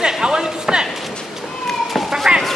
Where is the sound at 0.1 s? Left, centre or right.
Centre.